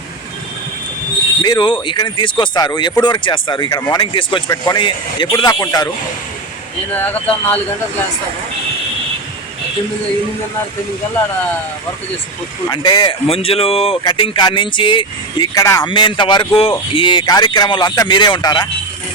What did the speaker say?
మీరు ఇక్కడ నుంచి తీసుకొస్తారు, ఎప్పుడు వరకు చేస్తారు? ఇక్కడ మార్నింగ్ తీసుకొచ్చి పెట్టుకొని ఎప్పుడు దాకా ఉంటారు? నేను ఏకతా 4 గంటలకు చేస్తాను. 9, 8:30, 9 కల్లా ఆడ వర్క్ చేస్తాను కొట్టుకుంటూ. అంటే ముంజులు కటింగ్ కాడి నుంచి ఇక్కడ అమ్మేంత వరకు ఈ కార్యక్రమంలో అంతా మీరే ఉంటారా?